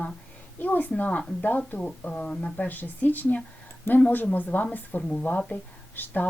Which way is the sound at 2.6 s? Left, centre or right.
Left.